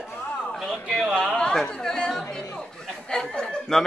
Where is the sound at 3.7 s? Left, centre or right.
Centre.